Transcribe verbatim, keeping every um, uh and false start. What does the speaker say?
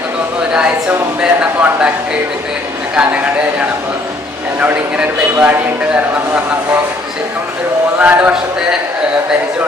തോന്നുന്നു ഒരാഴ്ച മുമ്പേ എന്നെ കോണ്ടാക്ട് ചെയ്തിട്ട്, ഞാൻ കാഞ്ഞങ്ങാടുകാരിയാണ്, അപ്പോൾ എന്നോട് ഇങ്ങനെ ഒരു പരിപാടി ഉണ്ട്, വരണം എന്ന് പറഞ്ഞപ്പോൾ ശരിക്കും ഒരു മൂന്ന് നാല് വർഷത്തെ ഏഹ്, പരിചയം.